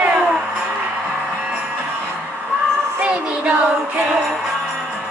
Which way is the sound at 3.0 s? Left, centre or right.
Centre.